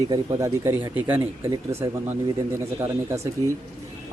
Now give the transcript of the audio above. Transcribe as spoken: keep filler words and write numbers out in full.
अधिकारी पदाधिकारी ह्या ठिकाणी कलेक्टर साहेबांना निवेदन देण्याचं कारण एक असं की.